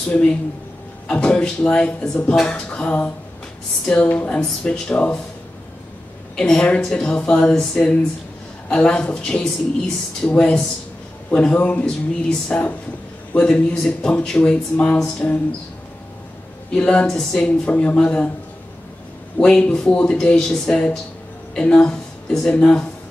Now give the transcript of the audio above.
Swimming, approached life as a parked car, still and switched off. Inherited her father's sins, a life of chasing east to west, when home is really south, where the music punctuates milestones. You learn to sing from your mother, way before the day she said, "Enough is enough."